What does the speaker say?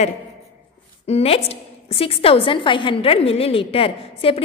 Next 6500 millilitre. So எப்படி?